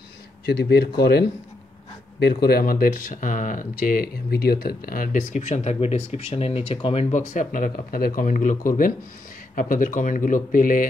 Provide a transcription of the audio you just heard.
যদি বের করেন, বের করে আমাদের যে ভিডিও ডেসক্রিপশান থাকবে, ডেসক্রিপশানের নিচে কমেন্ট বক্সে আপনারা আপনাদের কমেন্টগুলো করবেন। আপনাদের কমেন্টগুলো পেলে।